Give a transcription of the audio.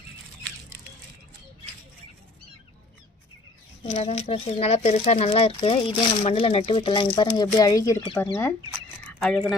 இவ்வளோதான் ஃப்ரெண்ட்ஸ். இது நல்லா பெருசாக நல்லா இருக்குது. இதே நம்ம மண்ணில் நட்டு விட்டலாம். இங்கே பாருங்கள் எப்படி அழுகி இருக்குது பாருங்கள். அழுகுன.